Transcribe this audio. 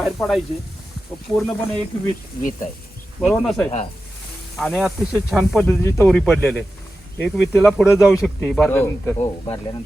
बाहेर पडायचे, पूर्णपणे एक वीत. वीत आहे. बरोबर ना साहेब? हा. आणि अतिशय छान पद्धतीची तवरी पडलेली आहे. एक वितीला पुढे जाऊ शकते भरल्यानंतर. हो, भरल्यानंतर.